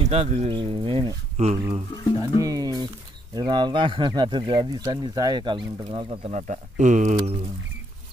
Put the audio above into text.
இதுதான் அது மெயின். தண்ணி இதனால தான் நட்டது. அது தண்ணி சாய காலன்றதுனால தான் நட்டேன்.